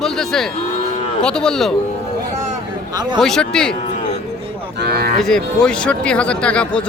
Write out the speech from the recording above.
বলতেছে, কত বললো? 65। এই যে 65,000 টাকা।